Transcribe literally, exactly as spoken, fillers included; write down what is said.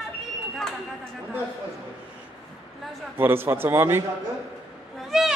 Gata, gata, gata. La joacă. Vă răsfață, mami?